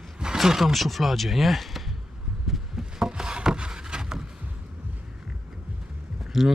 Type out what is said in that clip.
Co tam w szufladzie, nie? No.